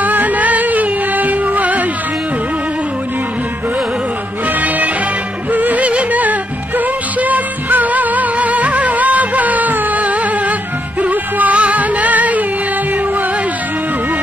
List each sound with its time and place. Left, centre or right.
0.0 s music: right
5.5 s music: right